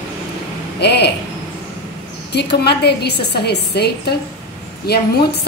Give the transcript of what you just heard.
Fica uma delícia essa receita e é muito